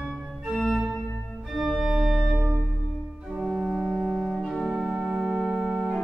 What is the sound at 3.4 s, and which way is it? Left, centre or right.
Organ, centre.